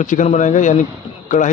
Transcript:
Chicken बनाएंगे, यानी कढ़ाई।